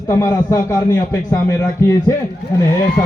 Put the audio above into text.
તમારા સહકારની અપેક્ષા અમે રાખીએ છીએ અને એ.